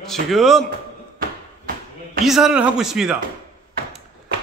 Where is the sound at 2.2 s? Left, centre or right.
Centre.